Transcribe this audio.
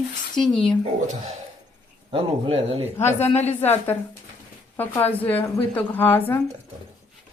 В стіні. Вот. А ну, глянь, Олег. Газоаналізатор показує виток газу.